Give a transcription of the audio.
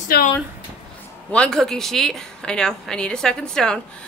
Stone, one cookie sheet. I know, I need a second stone.